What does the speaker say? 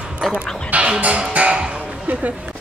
They're.